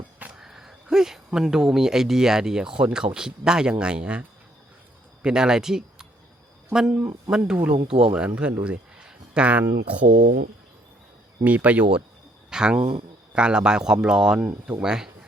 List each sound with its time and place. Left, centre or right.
0.3 s speech: centre
8.6 s a sound: centre
9.8 s speech: right
11.4 s speech: right